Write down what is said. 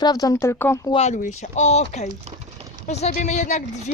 Sprawdzam tylko. Ładuje się. Okej. Okay. Zrobimy jednak dwie.